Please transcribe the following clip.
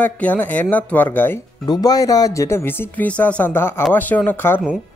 යන එන්නත් වර්ගයි. Dubai රාජ්‍යයට visit visa සඳහා අවශ්‍ය වන කරුණු.